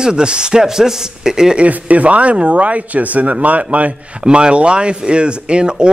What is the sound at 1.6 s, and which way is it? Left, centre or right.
Speech, right.